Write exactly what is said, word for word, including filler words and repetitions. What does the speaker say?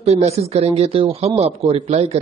पे मैसेज करेंगे तो हम आपको रिप्लाई करेंगे।